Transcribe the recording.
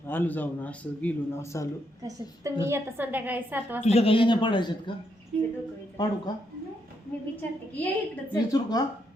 आलो जाऊन, असं गेलो ना, असं आलो. कसं तुम्ही आता संध्याकाळी 7 वाजता. तुझ्या काही येण्या पाडायच्यात का? तुझं डोकं विचार. पाडू का? मी विचारते की ये इकडं चल. विचारू का?